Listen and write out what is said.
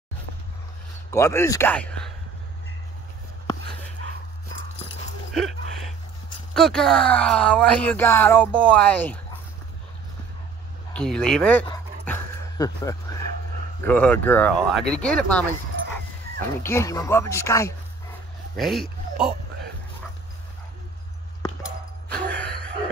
Go up in the sky. Good girl. What you got, oh boy? Can you leave it? Good girl. I'm going to get it, Mama. I'm going to get it. You want to go up in the sky? Ready? Oh.